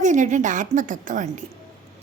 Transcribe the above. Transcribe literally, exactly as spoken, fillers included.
అయినటువంటి ఆత్మతత్వం అండి.